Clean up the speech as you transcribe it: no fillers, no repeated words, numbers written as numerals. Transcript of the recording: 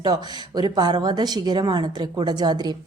കേട്ടോ. ഒരു പർവ്വത ശിഖരമാണ് കുടജാദ്രി.